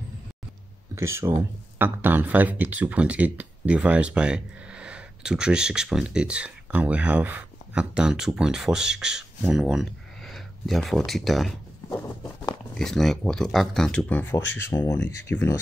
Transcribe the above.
Okay, so arctan 582.8 divides by 236.8, and we have arctan 2.4611. Therefore, theta is now equal to arctan 2.4611 is giving us